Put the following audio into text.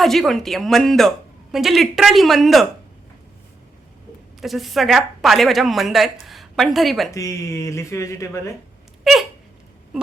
भाजी कोणती आहे? मंद, म्हणजे लिटरली मंद. त्याच्या सगळ्या पालेभाज्या मंद आहेत, पण तरी पण. ती लिफी व्हेजिटेबल आहे. ए.